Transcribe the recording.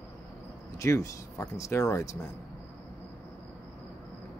The juice. Fucking steroids, man.